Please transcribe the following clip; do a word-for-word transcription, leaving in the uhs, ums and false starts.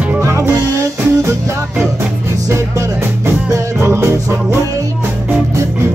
I went to the doctor. He said, buddy, you better lose some weight. If you